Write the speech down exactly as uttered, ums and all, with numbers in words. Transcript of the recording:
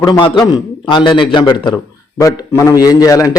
మాత్రం online exam పెడతారు. But మనం ఏం చేయాలంటే.